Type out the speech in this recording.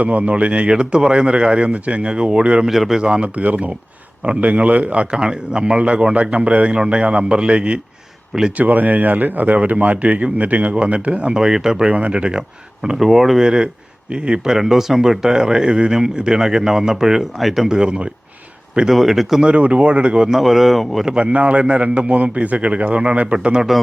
വന്നോളി. ഞാൻ എടുത്ത് പറയുന്നൊരു കാര്യം എന്ന് വെച്ചാൽ നിങ്ങൾക്ക് ഓടി വരുമ്പോൾ ചിലപ്പോൾ ഈ സാധനം തീർന്നു പോകും. അതുകൊണ്ട് നിങ്ങൾ നമ്മളുടെ കോൺടാക്ട് നമ്പർ ഏതെങ്കിലും ഉണ്ടെങ്കിൽ ആ നമ്പറിലേക്ക് വിളിച്ച് പറഞ്ഞു കഴിഞ്ഞാൽ അത് അവർ മാറ്റി വയ്ക്കും. എന്നിട്ട് നിങ്ങൾക്ക് വന്നിട്ട് അന്ന് വൈകിട്ട് എപ്പോഴും വന്നിട്ട് എടുക്കാം. അതുകൊണ്ട് ഒരുപാട് പേര് ഈ ഇപ്പോൾ 2 ദിവസം മുമ്പ് ഇട്ട ഇതിനും ഇതിനൊക്കെ തന്നെ വന്നപ്പോൾ ഐറ്റം തീർന്നു പോയി. അപ്പോൾ ഇത് എടുക്കുന്നവർ ഒരുപാട് എടുക്കും. ഒരു വന്ന ആൾ തന്നെ 2-3 പീസൊക്കെ എടുക്കും. അതുകൊണ്ടാണ് പെട്ടെന്ന് പെട്ടെന്ന്.